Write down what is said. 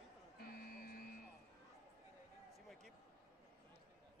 Simo equipe.